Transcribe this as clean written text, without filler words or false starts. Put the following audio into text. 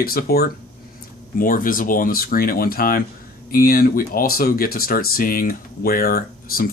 Support, more visible on the screen at one time, and we also get to start seeing where some